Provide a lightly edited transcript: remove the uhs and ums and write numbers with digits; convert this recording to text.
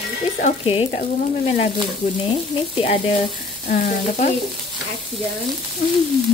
It's okay, kat rumah memang lagu ni. Mesti ada apa? Accident.